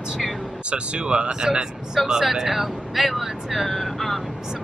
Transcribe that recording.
To Sosua, and then Sosa to Vela to some